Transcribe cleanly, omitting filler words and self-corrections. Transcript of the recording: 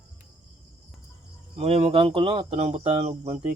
Muna mga kangkol, no, ato nang butangan og mantika.